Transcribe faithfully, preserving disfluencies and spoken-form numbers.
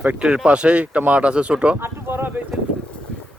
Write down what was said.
ফ্যাক্টরির পাশেই একটা মাঠ আছে ছোট।